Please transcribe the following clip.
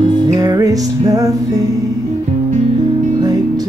There is nothing like.